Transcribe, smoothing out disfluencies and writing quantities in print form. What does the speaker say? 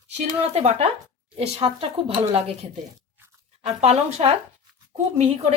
শিলনোড়াতে বাটা এর স্বাদটা খুব ভালো লাগে খেতে। আর পালং শাক খুব মিহি করে।